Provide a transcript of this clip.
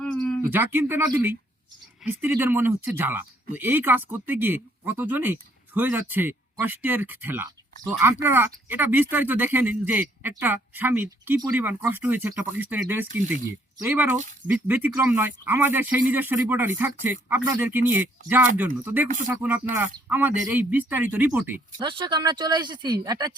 তো যা কিনতে না দিলেই স্ত্রীদের মনে হচ্ছে জ্বালা। তো এই কাজ করতে গিয়ে কতজনে হয়ে যাচ্ছে কষ্টের ঠেলা। তো আপনারা এটা বিস্তারিত দেখে নিন যে একটা স্বামীর কি পরিমাণ কষ্ট হয়েছে একটা পাকিস্তানি ড্রেস কিনতে গিয়ে। তো এবারও ব্যতিক্রম নয়, আমাদের সেই নিজস্ব রিপোর্টারই থাকছে আপনাদেরকে নিয়ে যাওয়ার জন্য। তো দেখতে থাকুন আপনারা আমাদের এই বিস্তারিত রিপোর্টে। দর্শক, আমরা চলে এসেছি একটা।